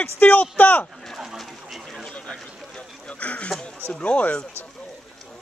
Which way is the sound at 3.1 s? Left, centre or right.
Left.